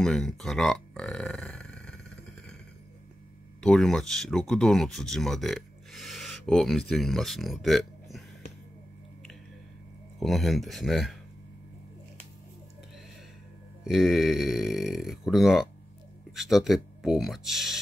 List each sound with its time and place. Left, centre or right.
0.0 s speech: centre
3.6 s speech: centre
10.1 s speech: centre
13.8 s speech: centre